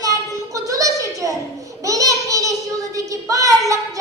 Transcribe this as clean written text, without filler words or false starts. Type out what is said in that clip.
قۇتۇلۇش ئۈچۈن بىلىم ئېلىش يولىدىكى بارلىق.